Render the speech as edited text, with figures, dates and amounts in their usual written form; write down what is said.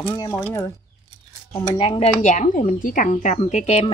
Nghe mọi người. Còn mình ăn đơn giản thì mình chỉ cần cầm cây kem.